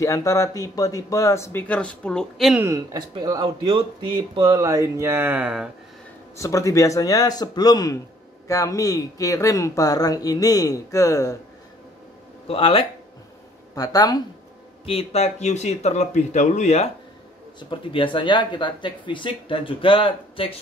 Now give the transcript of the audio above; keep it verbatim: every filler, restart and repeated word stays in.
Di antara tipe-tipe speaker sepuluh in S P L Audio tipe lainnya. Seperti biasanya, sebelum kami kirim barang ini ke Ko Alek Batam, kita Q C terlebih dahulu ya. Seperti biasanya kita cek fisik dan juga cek.